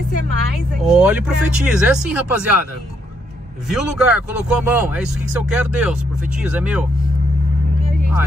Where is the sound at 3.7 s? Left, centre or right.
Centre.